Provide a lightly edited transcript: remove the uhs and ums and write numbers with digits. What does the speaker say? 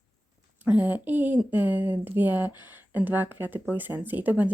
I dwa kwiaty poinsecji. I to będzie